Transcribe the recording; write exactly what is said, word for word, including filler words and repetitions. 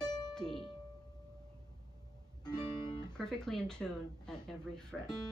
D. Perfectly in tune at every fret.